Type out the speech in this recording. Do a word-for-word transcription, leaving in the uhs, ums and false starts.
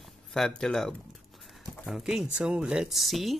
Fab to Love. Okay, so let's see.